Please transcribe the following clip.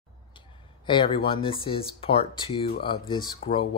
Hey everyone, this is part two of this Grow